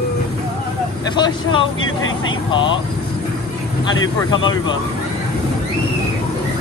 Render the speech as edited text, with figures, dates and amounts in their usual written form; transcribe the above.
If I shout UK theme park, and he'll probably come over.